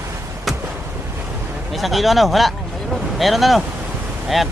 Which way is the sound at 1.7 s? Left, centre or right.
Centre.